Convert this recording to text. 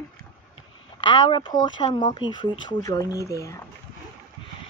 Our reporter Moppy Fruits will join you there.